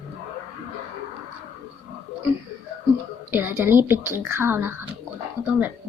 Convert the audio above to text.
เดี๋ยวเราจะรีบไปกินข้าวนะคะทุกคนก็ต้องแบบ